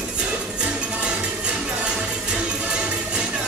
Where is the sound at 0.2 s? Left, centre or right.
Centre.